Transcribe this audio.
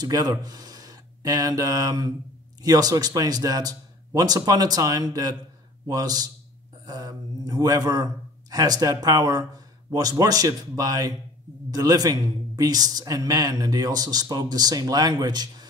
Together. And he also explains that once upon a time that was whoever has that power was worshipped by the living beasts and men, and they also spoke the same language.